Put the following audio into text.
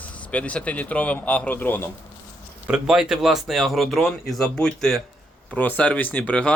З 50-літровим агродроном. Придбайте власний агродрон і забудьте про сервісні бригади.